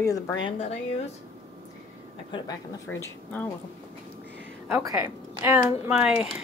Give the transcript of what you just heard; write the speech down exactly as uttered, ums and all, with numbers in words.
You the brand that I use. I put it back in the fridge. Oh well. Okay, and my